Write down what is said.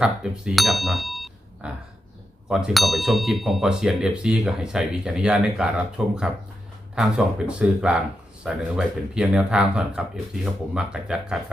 ครับ FC ครับเนาะ ก่อนที่เข้าไปชมคลิปของพ่อเซียน FC ก็ให้ใช้วิจารณญาณในการรับชมครับ ทางช่องเป็นสื่อกลางเสนอไว้เป็นเพียงแนวทางเท่านั้นครับ FC ครับผมมักกระจัดขัด